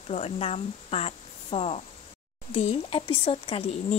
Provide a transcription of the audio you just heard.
Part 4. Di episod kali ini,